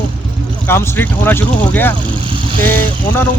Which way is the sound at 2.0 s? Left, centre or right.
Right.